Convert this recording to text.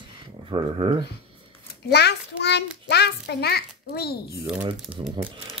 I've heard of her. Last one, last but not least. You don't have to.